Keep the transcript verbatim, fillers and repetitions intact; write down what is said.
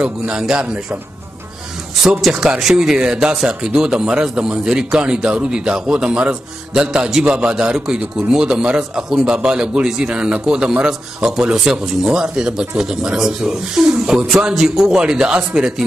او ګناهګار نشم. څوک چې ښکار شوي دي د داسې عقیدو د مرض، د منظري کاڼي دارو دي د هغو د مرض، دلته حاجي بابا دارو کوي د کولمو د مرض، اخون بابا له ګوړې ځي ننکو د مرض، او پلوسې خو ذمهوار دی د بچو د مرض. کوچوان چې وغواړي د اسپې.